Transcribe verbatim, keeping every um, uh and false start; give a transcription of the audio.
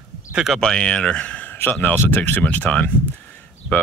pick up by hand or something else that takes too much time. But